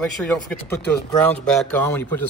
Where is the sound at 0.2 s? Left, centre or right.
Centre.